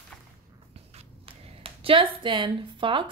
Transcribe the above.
Just then, Fox